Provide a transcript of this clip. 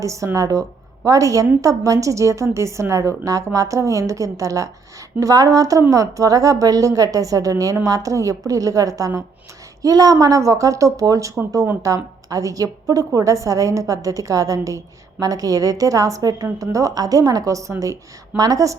సంపాదిస్తున్నాడు, వాడు ఎంత మంచి జీతం తీస్తున్నాడు, నాకు మాత్రం ఎందుకు ఇంతలా, వాడు మాత్రం త్వరగా బిల్డింగ్ కట్టేశాడు, నేను మాత్రం ఎప్పుడు ఇల్లు కడతాను. ఇలా మనం ఒకరితో పోల్చుకుంటూ ఉంటాం. అది ఎప్పుడు కూడా సరైన పద్ధతి కాదండి. మనకి ఏదైతే రాసి పెట్టుంటుందో అదే మనకు వస్తుంది. మనకు.